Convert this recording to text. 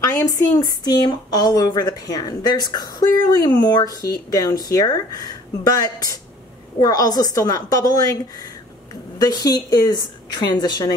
I am seeing steam all over the pan. There's clearly more heat down here, but we're also still not bubbling. The heat is transitioning.